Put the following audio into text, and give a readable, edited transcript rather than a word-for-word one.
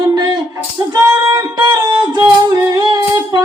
জলে।